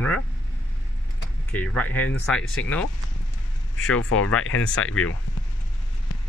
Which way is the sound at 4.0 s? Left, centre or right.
Left.